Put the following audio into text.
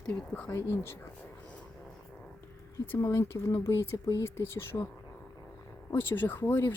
Відпихає інших. І це маленьке воно боїться поїсти чи що. Очі вже хворі.